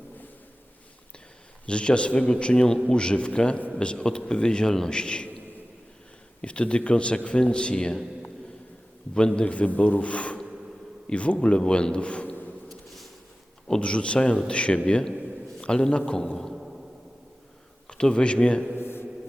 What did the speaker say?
Z życia swego czynią używkę bez odpowiedzialności. I wtedy konsekwencje błędnych wyborów i w ogóle błędów odrzucają od siebie, ale na kogo? Kto weźmie